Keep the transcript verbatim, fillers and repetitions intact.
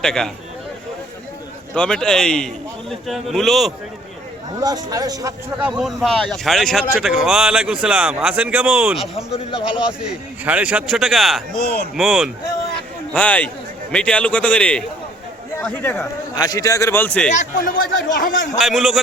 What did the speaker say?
টাকা। টমেটো এই মূলো মূলা সাড়ে সাতশো টাকা মন ভাই। সাড়ে সাতশো টাকা। ওয়ালাইকুম সালাম, আছেন কেমন? আলহামদুলিল্লাহ ভালো আছি। সাড়ে সাতশো টাকা মন। মন। ভাই মেটে আলু কত করে? আশি টাকা। আশি টাকা করে বলছে। ভাই মূলো।